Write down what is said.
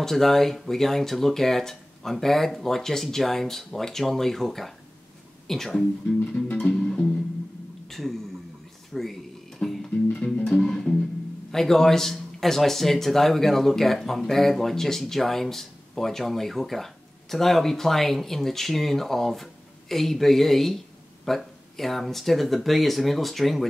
Today we're going to look at I'm Bad Like Jesse James, like John Lee Hooker. Intro. 2, 3. Hey guys, as I said, today we're going to look at I'm Bad Like Jesse James by John Lee Hooker. Today I'll be playing in the tune of EBE, but instead of the B as the middle string, we're